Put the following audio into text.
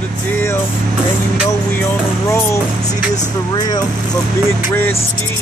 The deal, and you know we on the road. See this for real, for Big Red Ski.